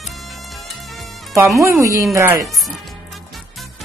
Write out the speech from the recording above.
По-моему, ей нравится.